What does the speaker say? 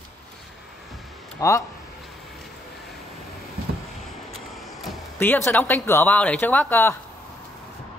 Đó. Tí em sẽ đóng cánh cửa vào để cho các bác.